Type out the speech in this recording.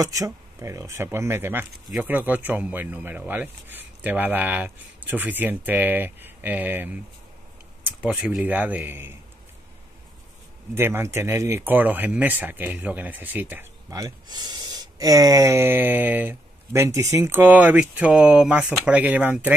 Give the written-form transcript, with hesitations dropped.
8, pero se pueden meter más. Yo creo que 8 es un buen número, ¿vale? Te va a dar suficiente posibilidad de mantener coros en mesa, que es lo que necesitas, ¿vale? 25, he visto mazos por ahí que llevan 30.